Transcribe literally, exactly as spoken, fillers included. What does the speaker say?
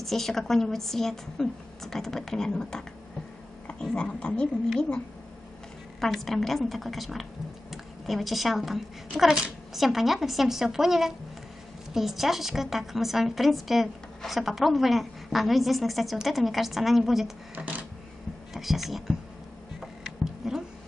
Еще какой-нибудь цвет. Ну, типа это будет примерно вот так. Как, я не знаю, вам там видно, не видно. Палец прям грязный, такой кошмар. Я его очищала там. Ну, короче, всем понятно, всем все поняли. Есть чашечка. Так, мы с вами, в принципе, все попробовали. А, ну, единственное, кстати, вот это, мне кажется, она не будет. Так, сейчас я беру.